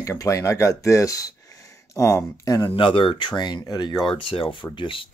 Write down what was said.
Complain. I got this and another train at a yard sale for just